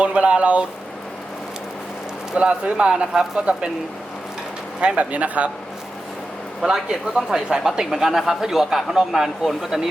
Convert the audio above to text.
เวลาซื้อมานะครับ ก็จะเป็น แท่งแบบนี้นะครับ เวลาเก็บก็ต้องใส่พลาสติกเหมือนกันนะครับ ถ้าอยู่อากาศข้างนอกนานโคนก็จะนิ่ม